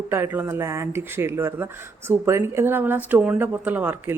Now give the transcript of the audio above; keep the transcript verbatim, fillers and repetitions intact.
ആയിട്ടുള്ള നല്ല ആൻറ്റിക് ഷെയ്ഡിൽ വരുന്ന സൂപ്പർ. എനിക്ക് അതേപോലെ ആ സ്റ്റോണിന്റെ പുറത്തുള്ള വർക്കില്ല.